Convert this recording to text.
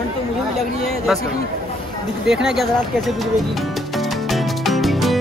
तो मुझे भी लग रही है, जैसे कि देखना क्या रात कैसे गुजरेगी।